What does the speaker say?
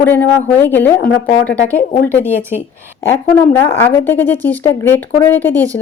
করে নেওয়া হয়ে গেলে আমরা পরোটাটাকে উল্টে দিয়েছি। এখন আমরা আগে থেকে যে চিজটা গ্রেট করে রেখে দিয়েছিলাম।